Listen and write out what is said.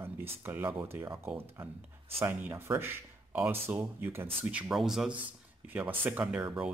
And basically log out of your account and sign in afresh. Also, you can switch browsers. If you have a secondary browser,